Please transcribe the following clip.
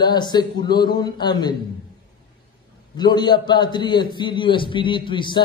Saeculorum. Amen. Gloria Patri et Filio et Spiritui Sancto.